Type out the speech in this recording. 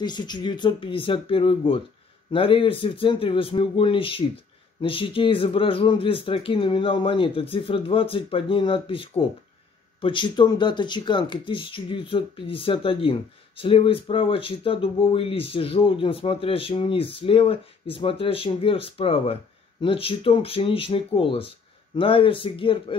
1951 год. На реверсе в центре восьмиугольный щит. На щите изображен две строки номинал монеты, цифра 20, под ней надпись «КОП». Под щитом дата чеканки 1951. Слева и справа от щита дубовые листья с желудем, смотрящим вниз слева и смотрящим вверх справа. Над щитом пшеничный колос. На аверсе герб.